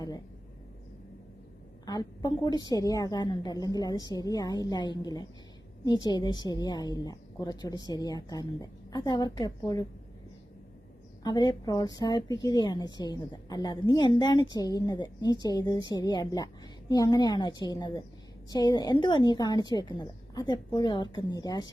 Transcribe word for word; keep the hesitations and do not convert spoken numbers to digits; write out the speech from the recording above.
അല്പം കൂടി ശരിയാകാനുണ്ട്, അല്ലെങ്കിൽ അത് ശരിയായില്ല എങ്കിൽ നീ ചെയ്തത് ശരിയായില്ല, കുറച്ചുകൂടി ശരിയാക്കാനുണ്ട്. അതവർക്ക് എപ്പോഴും അവരെ പ്രോത്സാഹിപ്പിക്കുകയാണ് ചെയ്യുന്നത്. അല്ലാതെ നീ എന്താണ് ചെയ്യുന്നത്, നീ ചെയ്തത് ശരിയല്ല, നീ അങ്ങനെയാണോ ചെയ്യുന്നത്, ചെയ്ത് എന്തുവാ നീ കാണിച്ചു വെക്കുന്നത്, അതെപ്പോഴും അവർക്ക് നിരാശ.